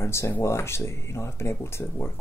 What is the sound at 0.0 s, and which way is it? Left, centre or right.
Speech, left.